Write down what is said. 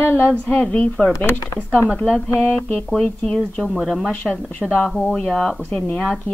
लफ्ज़ है रिफर्बिश्ड। इसका मतलब है कि कोई चीज़ जो मुरम्मत शुदा हो या उसे नया किया।